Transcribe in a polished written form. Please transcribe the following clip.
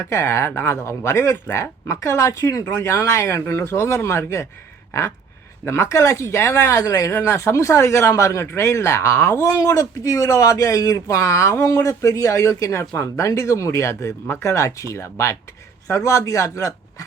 நான் அதை அவங்க வரவேற்கல. மக்களாட்சின்றோம், ஜனநாயகன்றோம், சுதந்திரமாக இருக்குது. இந்த மக்களாட்சி ஜனநாயகத்தில் என்னென்னா, சமுசா விற்கிறான் பாருங்க ட்ரெயினில், அவங்க கூட தீவிரவாதியாக இருப்பான், அவங்க கூட பெரிய அயோக்கியனாக இருப்பான், தண்டிக்க முடியாது மக்களாட்சியில். பட் சர்வாதிகாரத்தில்.